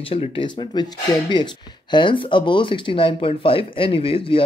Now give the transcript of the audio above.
Retracement which can be expected. Hence above 69.5 anyways we are.